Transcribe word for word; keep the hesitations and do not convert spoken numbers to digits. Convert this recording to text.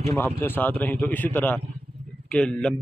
की मोहब्बतें साथ रहीं तो इसी तरह के लंबे।